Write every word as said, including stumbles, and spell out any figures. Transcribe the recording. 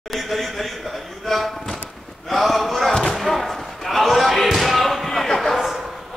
Aiuta, aiuta, aiuta, aiuta. Bravo, ancora. Ancora. Bravo, bravo.